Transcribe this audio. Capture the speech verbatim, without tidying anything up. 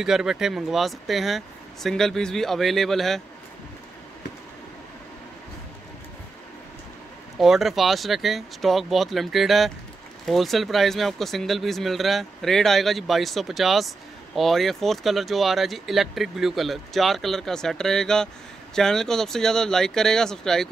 घर बैठे मंगवा सकते हैं। सिंगल पीस भी अवेलेबल है। ऑर्डर फास्ट रखें, स्टॉक बहुत लिमिटेड है। होलसेल प्राइस में आपको सिंगल पीस मिल रहा है। रेट आएगा जी बाईस सौ पचास। और ये फोर्थ कलर जो आ रहा है जी electric blue colour, चार कलर का सेट रहेगा। चैनल को सबसे ज़्यादा लाइक करेगा, सब्सक्राइब।